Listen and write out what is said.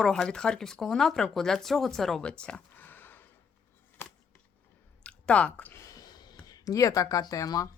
Ворога від харківського напрямку, для цього це робиться. Так, є така тема.